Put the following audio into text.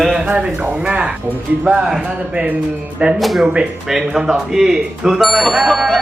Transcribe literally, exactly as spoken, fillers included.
น่าจะเป็นกองหน้า ผมคิดว่าน่าจะเป็นแดนนี่เวลเบก เป็นคำตอบที่ถูกต้องนะครับ